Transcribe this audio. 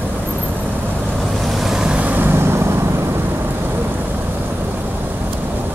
(no speech)